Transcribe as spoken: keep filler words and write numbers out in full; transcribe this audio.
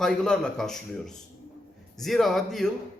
Kaygılarla karşılıyoruz. Zira adli yıl